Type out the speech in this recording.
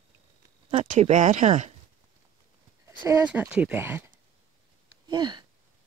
Not too bad, huh? See, that's not too bad. Yeah.